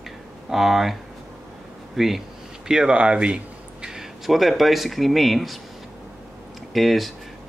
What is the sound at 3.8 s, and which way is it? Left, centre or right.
Speech, centre.